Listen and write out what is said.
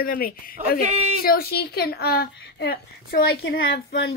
Than me. Okay. So she can, so I can have fun.